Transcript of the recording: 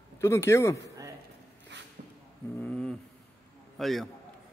Tudo 1 quilo? É. Aí, ó.